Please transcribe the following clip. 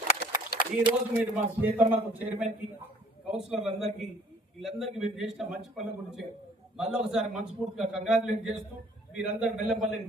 ఈ రోజు మీరు మా శ్వేతమ్మకు, చైర్మన్కి, కౌన్సిలర్లందరికీ, వీళ్ళందరికీ మీరు చేసిన మంచి పనుల గురించి మళ్ళీ ఒకసారి మనస్ఫూర్తిగా కంగ్రాచులేట్ చేస్తూ మీరందరూ బెల్లంపల్లిని.